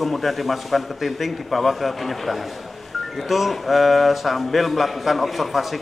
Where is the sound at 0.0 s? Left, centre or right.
Centre.